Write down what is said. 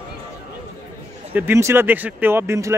ये भीमशिला देख सकते हो आप, भीमशिला।